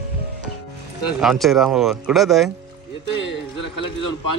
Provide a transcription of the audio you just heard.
आमचे राम बाबा कुठं आहे? येते जरा खाली जाऊन पाणी.